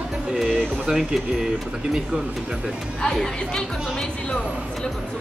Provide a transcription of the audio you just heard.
Como saben que pues aquí en México nos encanta esto. Ay, es que el consomé sí lo consumo.